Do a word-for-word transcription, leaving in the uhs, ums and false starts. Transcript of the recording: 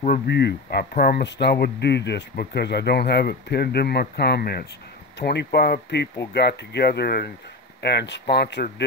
Review. I promised I would do this because I don't have it pinned in my comments. twenty-five people got together and, and sponsored this.